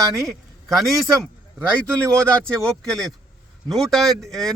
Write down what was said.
కానీ కనీసం రైతుల్ని ఓదార్చే ఓపిక లేదు. 100.